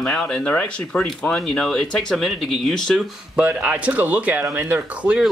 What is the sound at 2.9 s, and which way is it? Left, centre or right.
Speech, centre.